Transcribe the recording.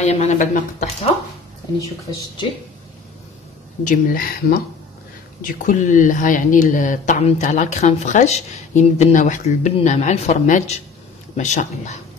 هيا معنا بعد ما قطعتها، يعني شوف كيفاش تجي ملحمة، تجي كلها يعني الطعم تاع la crème fraîche يمد لنا واحد البنه مع الفرماج ما شاء الله.